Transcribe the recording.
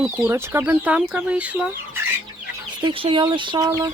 Курочка бентамка вийшла з тих, що я лишала.